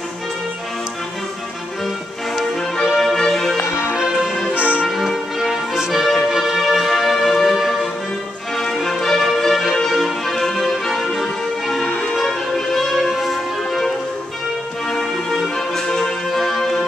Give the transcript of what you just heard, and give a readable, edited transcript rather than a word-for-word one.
(no speech)